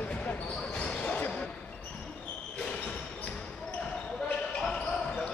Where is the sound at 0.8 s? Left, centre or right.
Centre.